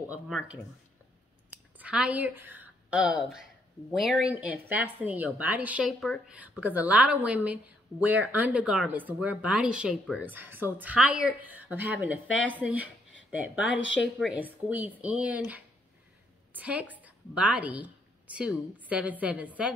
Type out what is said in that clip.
Of marketing. Tired of wearing and fastening your body shaper, because a lot of women wear undergarments and wear body shapers. So tired of having to fasten that body shaper and squeeze in. Text body to 777.